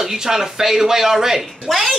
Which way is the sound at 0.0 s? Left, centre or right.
Centre.